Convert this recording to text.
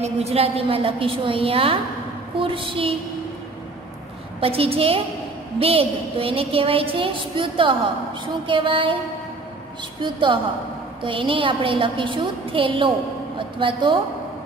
ગુજરાતીમાં લખીશું અહીંયા ખુરશી. પછી છે બેગ, તો એને કહેવાય છે સ્પ્યુતઃ. શું કહેવાય? સ્પ્યુતઃ. તો એને આપણે લખીશું થેલો અથવા તો.